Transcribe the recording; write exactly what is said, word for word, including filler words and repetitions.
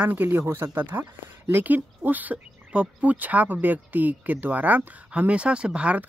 के लिए हो सकता था, लेकिन उस पप्पू छाप व्यक्ति के द्वारा हमेशा से भारत।